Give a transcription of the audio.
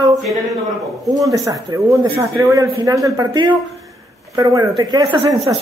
7 minutos para poco. Hubo un desastre hoy al final del partido, pero bueno, te queda esa sensación.